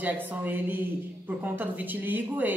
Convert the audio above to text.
Jackson, ele, por conta do vitiligo,